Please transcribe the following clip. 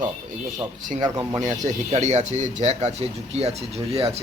এগুলো সব singer company আছে, হিকারি আছে, জ্যাক আছে, জুকি আছে, জোজে আছে।